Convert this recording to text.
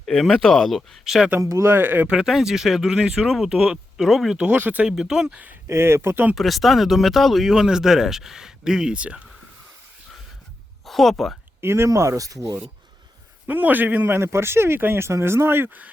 Металу. Ще там були претензії, що я дурницю роблю того, що цей бетон потім пристане до металу і його не здереш. Дивіться. Хопа, і нема роствору. Ну, може, він в мене паршивий, звісно, не знаю.